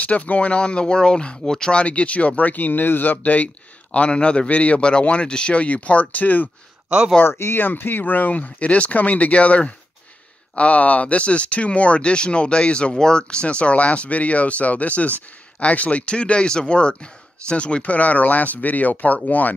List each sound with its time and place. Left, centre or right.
0.0 s speech: left
7.2 s speech: left